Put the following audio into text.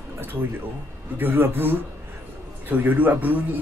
そうよ。夜はブー。そう、夜はブーに。